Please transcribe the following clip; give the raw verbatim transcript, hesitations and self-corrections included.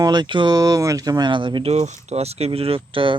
আলাইকুম, welcome another video. তো আজকে ভিডিও একটা।